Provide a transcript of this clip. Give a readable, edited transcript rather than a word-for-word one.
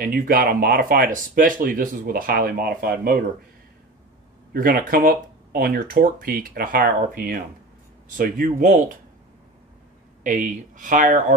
And you've got a modified, especially this is with a highly modified motor, you're going to come up on your torque peak at a higher RPM. So you want a higher